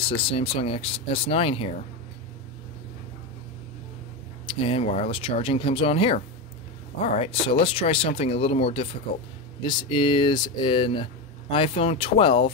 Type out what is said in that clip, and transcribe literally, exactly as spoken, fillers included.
This is Samsung X S nine here. And wireless charging comes on here. All right, so let's try something a little more difficult. This is an iPhone twelve.